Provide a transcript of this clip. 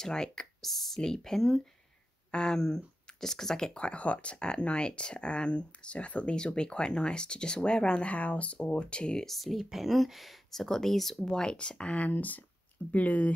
to like sleep in, just because I get quite hot at night. So I thought these would be quite nice to just wear around the house or to sleep in. So I've got these white and blue.